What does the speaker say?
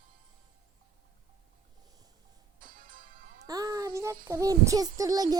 Aa, bir dakika, benim Chester'la.